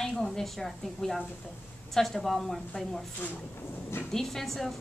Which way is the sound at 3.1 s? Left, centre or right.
Left.